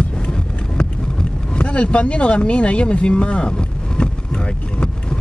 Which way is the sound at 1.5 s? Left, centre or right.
Left.